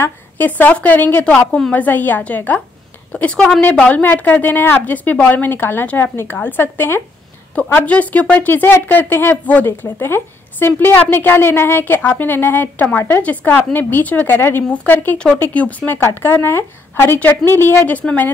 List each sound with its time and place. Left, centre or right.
0.0 s a woman's voice: left